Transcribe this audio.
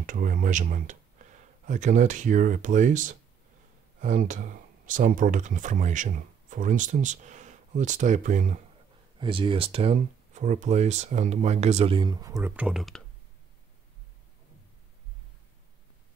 To a measurement. I can add here a place and some product information. For instance, let's type in AZS10 for a place and my gasoline for a product.